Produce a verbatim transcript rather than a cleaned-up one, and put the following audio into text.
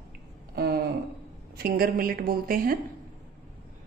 Finger millet बोलते हैं।